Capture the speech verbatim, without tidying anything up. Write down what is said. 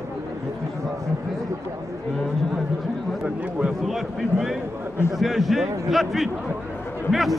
Ils ont attribué une C S G gratuite. Merci.